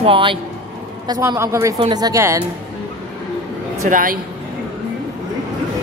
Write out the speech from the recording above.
Why? That's why I'm going to refilm this again today.